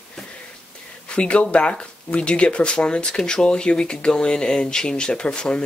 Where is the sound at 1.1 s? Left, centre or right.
Left.